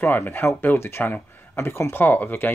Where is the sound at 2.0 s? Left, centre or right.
Left.